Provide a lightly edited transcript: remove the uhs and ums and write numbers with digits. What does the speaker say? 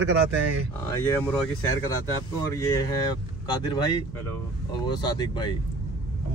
कराते हैं ये। हाँ, ये अमरोहा की सैर कराते हैं आपको। और ये है कादिर भाई। हेलो। और वो सादिक भाई।